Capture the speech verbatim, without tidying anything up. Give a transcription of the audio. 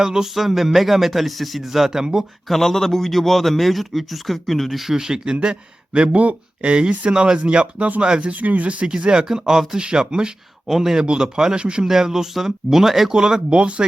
Dostlarım ve Mega Metal hissesiydi zaten bu. Kanalda da bu video bu arada mevcut, üç yüz kırk gündür düşüyor şeklinde. Ve bu e, hissenin analizini yaptıktan sonra ertesi gün yüzde sekize yakın artış yapmış. Onu da yine burada paylaşmışım değerli dostlarım. Buna ek olarak borsa